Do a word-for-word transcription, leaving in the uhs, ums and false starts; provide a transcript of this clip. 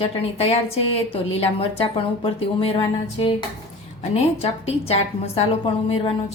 ચટણી તૈયાર છે. તો લીલા મરચાં પણ ઉપરથી ઉમેરવાના છે અને ચપટી ચાટ મસાલો પણ ઉમેરવાનો છે.